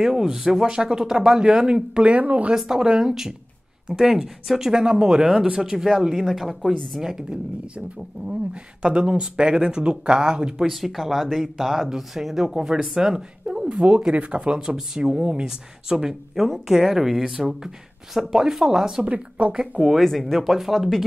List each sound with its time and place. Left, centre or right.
0.0 s speech: centre
2.0 s speech: right
2.5 s speech: centre
7.0 s speech: centre
8.8 s speech: right
10.7 s speech: centre
19.0 s speech: right
19.9 s speech: centre